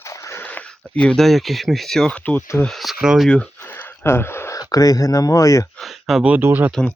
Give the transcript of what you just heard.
І в деяких місцях тут з краю криги немає, або дуже тонка.